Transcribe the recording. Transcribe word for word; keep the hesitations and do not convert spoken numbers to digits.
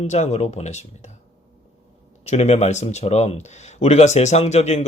현장으로 보내십니다. 주님의 말씀처럼 우리가 세상적인